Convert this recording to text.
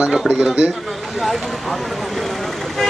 வழங்கப்படுகிறது.